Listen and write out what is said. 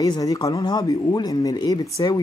عايزها دي قانونها بيقول ان ال A بتساوي.